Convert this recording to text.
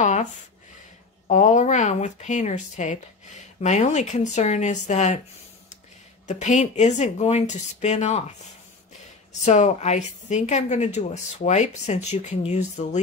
Off all around with painter's tape. My only concern is that the paint isn't going to spin off. So I think I'm going to do a swipe since you can use the